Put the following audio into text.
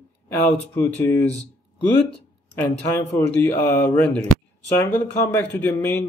Output is good, and time for the rendering. So I'm going to come back to the main.